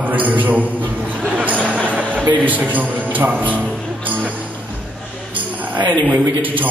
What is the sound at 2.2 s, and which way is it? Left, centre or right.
Speech, right.